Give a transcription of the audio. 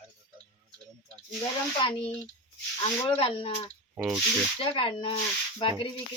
गरम पाणी, आंघोळ घालणं, दिष्ट काढणं, भाकरी बिकरी.